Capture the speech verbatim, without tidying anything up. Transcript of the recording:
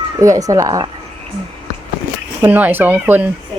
เอื้อยสละ คนน้อยสองคน